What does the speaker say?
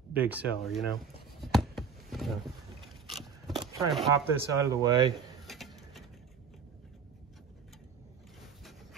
Big seller, you know. So, try and pop this out of the way.